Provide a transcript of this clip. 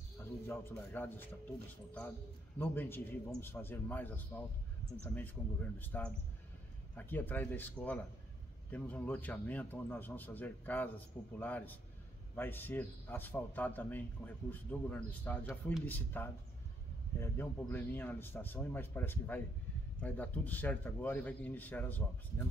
A rua de Alto Lajeado está toda asfaltada. No Bem-te-vi vamos fazer mais asfalto, juntamente com o governo do estado. Aqui atrás da escola temos um loteamento onde nós vamos fazer casas populares. Vai ser asfaltado também com recurso do governo do estado. Já foi licitado. Deu um probleminha na licitação, mas parece que vai dar tudo certo agora e vai iniciar as obras.